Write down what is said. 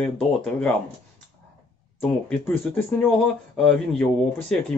До телеграму. Тому підписуйтесь на нього, він є у описі, як і